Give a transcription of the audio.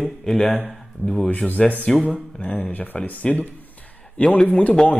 Ele é do José Silva, né, já falecido. E é um livro muito bom.